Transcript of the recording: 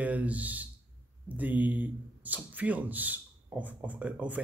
Is the subfields of